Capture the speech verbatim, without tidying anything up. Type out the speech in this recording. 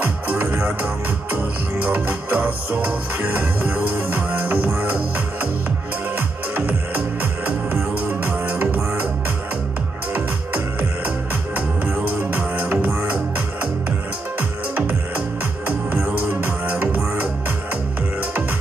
Купы рядом, мы тоже на потасовке. Белый бэ эм вэ, белый бэ эм вэ, белый бэ эм вэ, белый бэ эм вэ.